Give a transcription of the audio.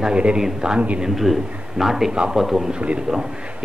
இடரையும் தாங்கி நின்று நாட்டை காப்பாற்றுவோம்னு சொல்லியிருக்கிறோம்.